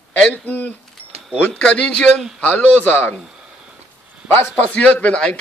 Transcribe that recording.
Enten und Kaninchen Hallo sagen. Was passiert, wenn ein